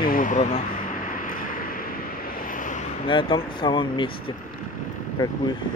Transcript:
Не убрано. На этом самом месте, как вы.